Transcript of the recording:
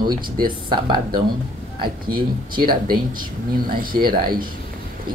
Noite de sabadão aqui em Tiradentes, Minas Gerais.